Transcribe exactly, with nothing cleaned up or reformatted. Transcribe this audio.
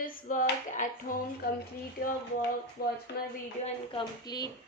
This work at home, complete your work, watch my video and complete.